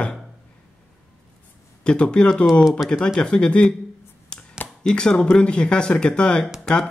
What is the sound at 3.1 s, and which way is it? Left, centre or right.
Speech, centre.